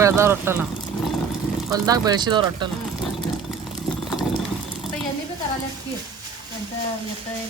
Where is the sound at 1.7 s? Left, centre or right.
Centre.